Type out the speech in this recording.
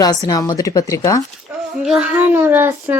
రాసిన మొదటి పత్రిక. యోహాను రాసిన.